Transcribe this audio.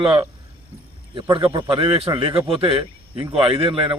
ఎప్పటికప్పుడు పర్యవేక్షణ లేకపోతే ఇంకో 5 ఏళ్ళైనా.